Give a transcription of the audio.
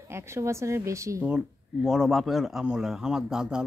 100 বছরের বেশি। তোর বড় বাপের আমলে, আমার দাদার।